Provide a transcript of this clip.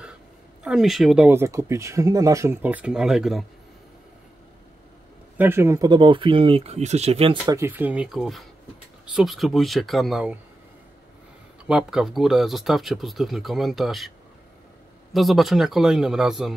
A mi się udało zakupić na naszym polskim Allegro. Jak się Wam podobał filmik i chcecie więcej takich filmików, subskrybujcie kanał, łapka w górę, zostawcie pozytywny komentarz. Do zobaczenia kolejnym razem.